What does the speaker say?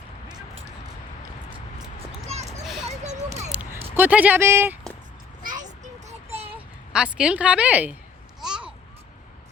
কোথায় যাবে? আইসক্রিম খাবে? হ্যাঁ।